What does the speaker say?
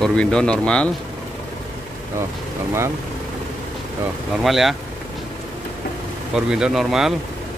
Power window normal. Oh, normal. Oh, normal ya. Power window normal.